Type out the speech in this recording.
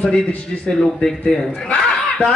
दूसरी दृष्टि से लोग देखते हैं।